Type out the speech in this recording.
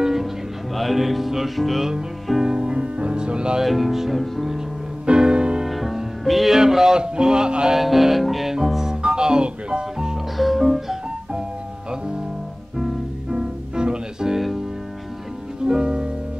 Weil ich so stürmisch und so leidenschaftlich bin. Mir braucht nur eine ins Auge zu schauen. Und schon ist sie hin.